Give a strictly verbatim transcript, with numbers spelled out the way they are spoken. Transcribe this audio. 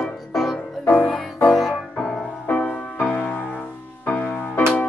The name of music.